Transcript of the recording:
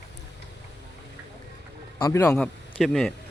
เอาพี่น้องครับคลิปนี้